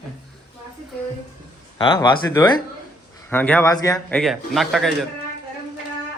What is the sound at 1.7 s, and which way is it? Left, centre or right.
A man's voice, centre.